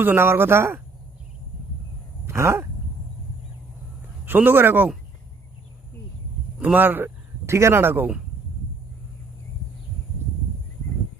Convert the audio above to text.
বুঝো না আমার কথা? হ্যাঁ, সুন্দর করে কও, তোমার ঠিকানাটা কও।